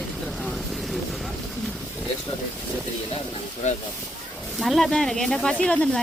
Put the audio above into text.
Extra தெரியல, அது நாங்கள் சுறா பார்ப்போம். நல்லா தான் இருக்கு. என்ன பசி வந்து.